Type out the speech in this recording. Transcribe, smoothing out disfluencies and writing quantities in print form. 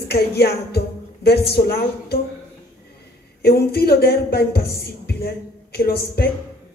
Scagliato verso l'alto e un filo d'erba impassibile che lo aspetta.